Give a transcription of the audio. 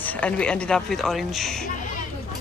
And we ended up with orange.